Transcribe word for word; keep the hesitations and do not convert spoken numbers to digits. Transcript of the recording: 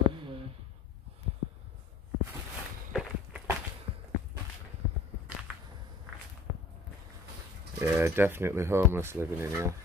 Yeah, definitely homeless living in here.